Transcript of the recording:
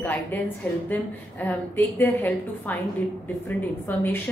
Guidance, help them, take their help to find different information.